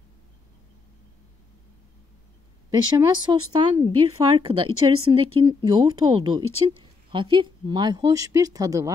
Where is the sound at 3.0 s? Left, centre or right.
Centre.